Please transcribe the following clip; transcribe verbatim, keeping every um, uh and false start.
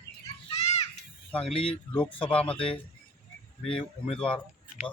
सांगली लोकसभामध्ये मी उमेदवार ब.